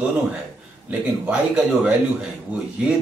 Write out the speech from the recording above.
दोनों है, लेकिन y का जो वैल्यू है वो ये।